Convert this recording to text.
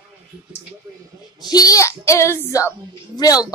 He is real.